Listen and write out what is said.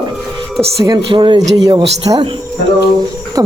তো সেকেন্ড ফ্লোরের যে এই অবস্থা। তো।